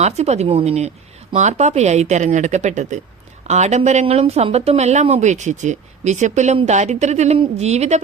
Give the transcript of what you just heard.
March 13-ന് മാർപ്പാപ്പയായി തെരഞ്ഞെടുക്കപ്പെട്ടത്. ആഡംബരങ്ങളും സമ്പത്തുമെല്ലാം ഉപേക്ഷിച്ച് വിശപ്പിലും ദാരിദ്ര്യത്തിലും ജീവിത